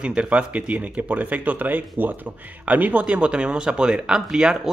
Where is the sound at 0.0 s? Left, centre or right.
Right.